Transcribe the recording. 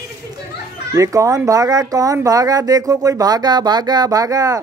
ये कौन भागा, कौन भागा, देखो कोई भागा भागा भागा।